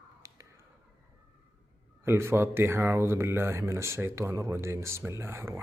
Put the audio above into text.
അൽ ഫാത്തിഹ. അഊദു ബില്ലാഹി മിനശ് ശൈത്വാനിർ റജീം. ബിസ്മില്ലാഹിർ.